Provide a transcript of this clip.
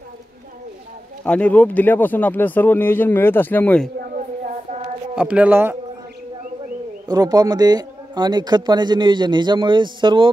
आणि रोप दिल्यापासून आपल्या सर्व नियोजन मिळत असल्यामुळे आपल्याला रोपामध्ये आणि खत पाण्याचे नियोजन ह्याच्यामुळे सर्व.